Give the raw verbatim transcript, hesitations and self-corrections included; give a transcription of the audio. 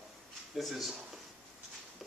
This is